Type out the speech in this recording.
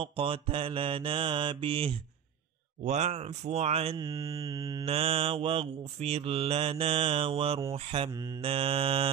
طاقة لنا به، واعف عنا واغفر لنا وارحمنا.